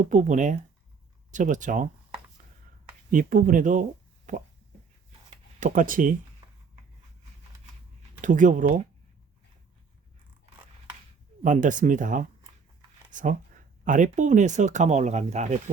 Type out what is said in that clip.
끝부분에 접었죠. 윗부분에도 똑같이 두 겹으로 만들었습니다. 그래서 아랫부분에서 감아 올라갑니다.